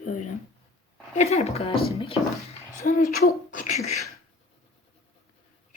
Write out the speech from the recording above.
Böyle. Yeter bu kadar silmek. Sonra çok küçük.